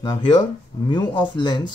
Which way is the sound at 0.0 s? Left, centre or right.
Left.